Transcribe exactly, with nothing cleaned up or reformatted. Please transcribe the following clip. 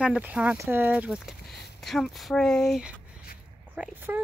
Underplanted with comfrey, grapefruit.